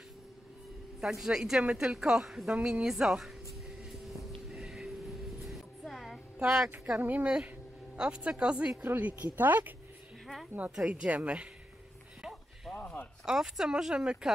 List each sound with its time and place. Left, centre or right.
1.0 s a woman's voice: centre
4.5 s a sound: centre
6.4 s a woman's voice: centre
7.0 s speech: right
7.2 s a woman's voice: centre
8.8 s speech: right
10.8 s speech: centre
12.2 s a sound: centre
12.8 s a sound: left
13.2 s a woman's voice: centre